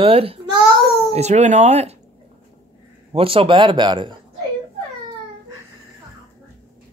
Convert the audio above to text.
Good? No. It's really not? What's so bad about it?